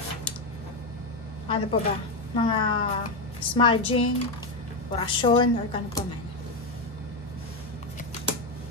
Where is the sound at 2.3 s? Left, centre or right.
Centre.